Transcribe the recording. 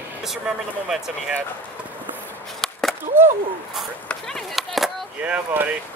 Just remember the momentum he had. Woo! Trying to hit that girl? Yeah, buddy.